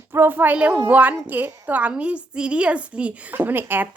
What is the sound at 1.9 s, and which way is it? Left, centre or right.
A woman's voice, centre.